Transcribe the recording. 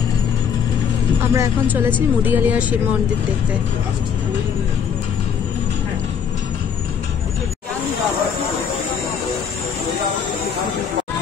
আমরা এখন চলেছি মুদিয়ালিয়া শিব মন্দির দেখতে।